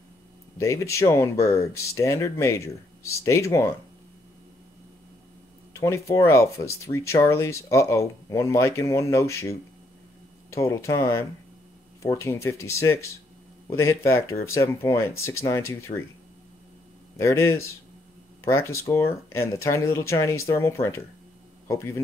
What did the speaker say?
David Schoenberg, Standard Major, Stage 1. 24 alphas, 3 Charlies, uh-oh, 1 Mike and 1 no-shoot. Total time, 14:56, with a hit factor of 7.6923. There it is. Practice score and the tiny little Chinese thermal printer. Hope you've enjoyed.